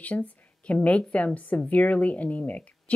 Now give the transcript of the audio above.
Can make them severely anemic.